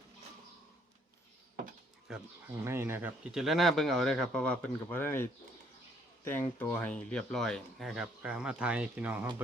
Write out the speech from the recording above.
ครับข้างในนะครับพิจารณาเบิ่งเอาเลยครับเพราะว่าเพิ่นก็บ่ได้ แต่งตัวให้เรียบร้อยนะครับก็มาถ่ายให้พี่น้องเฮาเบิ่ง